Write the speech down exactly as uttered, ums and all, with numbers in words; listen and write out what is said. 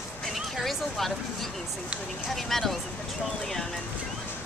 And it carries a lot of pollutants, including heavy metals and petroleum and